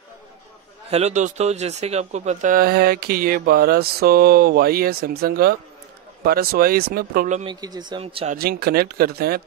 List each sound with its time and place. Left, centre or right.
0.8 s speech: right
7.6 s speech: centre
8.4 s speech: right